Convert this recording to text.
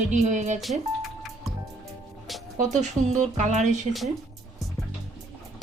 Ready হয়ে গেছে। কত সুন্দর কালার এসেছে।